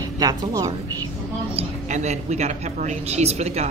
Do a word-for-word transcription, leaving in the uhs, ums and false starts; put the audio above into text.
That's a large. And then we got a pepperoni and cheese for the guy.